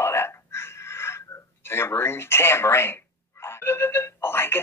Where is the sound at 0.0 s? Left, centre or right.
Left.